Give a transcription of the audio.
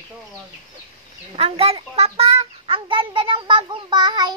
Papa, ang ganda ng bagong bahay.